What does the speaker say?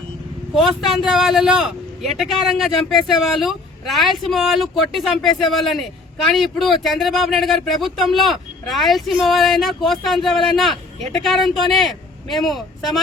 కోస్తాంధ్ర వాళ్ళలో ఎటకారంగా చంపేసే వాళ్ళు, రాయలసీమ వాళ్ళు కొట్టి చంపేసే వాళ్ళని. కానీ ఇప్పుడు చంద్రబాబు నాయుడు గారి ప్రభుత్వంలో రాయలసీమ వాళ్ళైనా కోస్తాంధ్ర వాళ్ళైనా ఎటకారంతోనే మేము.